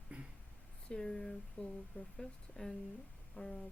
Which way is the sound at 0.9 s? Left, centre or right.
Centre.